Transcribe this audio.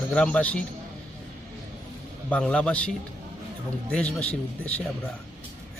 ঝাড়গ্রামবাসীর, বাংলাবাসীর এবং দেশবাসীর উদ্দেশ্যে আমরা।